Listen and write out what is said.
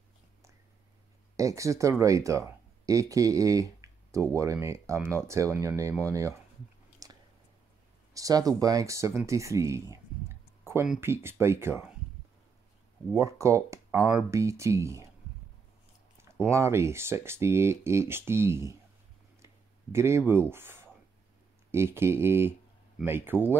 Exeter Rider, aka, don't worry mate, I'm not telling your name on here. Saddlebag 73, Quinn Peaks Biker, Workup RBT, Larry 68 HD, Grey Wolf, aka Michael.